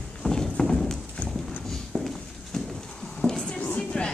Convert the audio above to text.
Mr. Sidra.